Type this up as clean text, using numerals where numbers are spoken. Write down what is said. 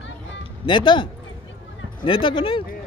¿Neta? ¿Neta con él?